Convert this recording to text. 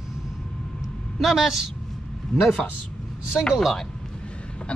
No mess, no fuss, single line. And